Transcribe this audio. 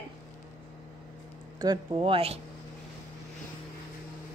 Good boy.